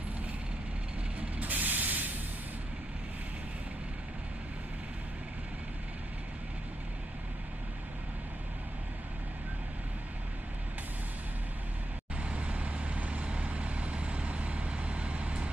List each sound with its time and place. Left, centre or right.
1.4 s spray: right
12.2 s vehicle: right